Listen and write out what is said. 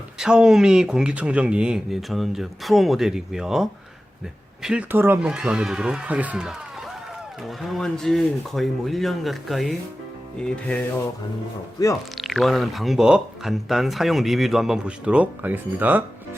샤오미 공기청정기, 저는 이제 프로 모델이고요. 네, 필터를 한번 교환해 보도록 하겠습니다. 사용한 지 거의 뭐 1년 가까이 되어 가는 것 같고요. 교환하는 방법, 간단 사용 리뷰도 한번 보시도록 하겠습니다.